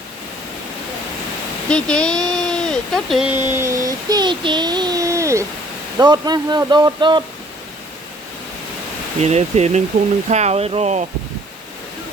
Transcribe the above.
จีจี เจ้าจี จีจี โดดมาเร็ว โดด โดด นี่เอฟซี นึ่งคงนึ่งข้าวไว้รอ